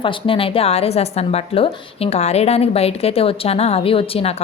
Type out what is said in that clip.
First నేనైతే ఆరేసేస్తాను బట్టలు. ఇంకా ఆరేయడానికి బయటకైతే వచ్చానా, అవి వచ్చి నాకు.